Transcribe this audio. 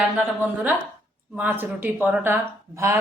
রান্নাটা বন্ধুরা মাছ, রুটি, পরোটা, ভাত।